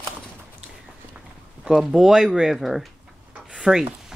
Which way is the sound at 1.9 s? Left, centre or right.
Centre.